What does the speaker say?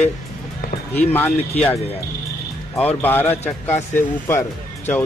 भी मान्य किया गया और 12 चक्का से ऊपर 14।